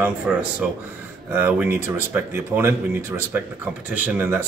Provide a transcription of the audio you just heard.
For us. So we need to respect the opponent, we need to respect the competition, and that's